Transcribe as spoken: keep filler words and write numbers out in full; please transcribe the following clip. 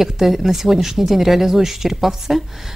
На сегодняшний день реализующие в Череповце.